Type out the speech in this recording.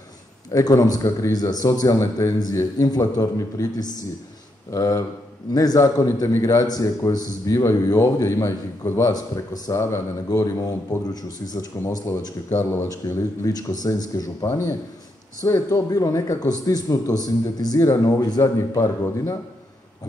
Ekonomska kriza, socijalne tenzije, inflatorni pritisci, nezakonite migracije koje se zbivaju i ovdje, ima ih i kod vas preko Save, a da ne govorim o ovom području Sisačko-moslavačke, Karlovačke ili Ličko-senjske županije. Sve je to bilo nekako stisnuto, sintetizirano ovih zadnjih par godina, a